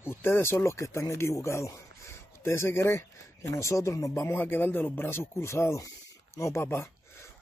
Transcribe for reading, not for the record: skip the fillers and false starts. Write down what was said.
Ustedes son los que están equivocados. Usted se cree que nosotros nos vamos a quedar de los brazos cruzados. No, papá.